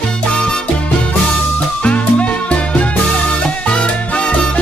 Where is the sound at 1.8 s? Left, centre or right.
Left.